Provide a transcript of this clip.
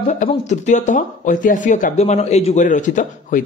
ଏବଂ ତୃତୀୟତଃ ଐତିହାସିକ କାବ୍ୟମାନ ଏ ଯୁଗରେ ରଚିତ ହୋଇଥାଏ।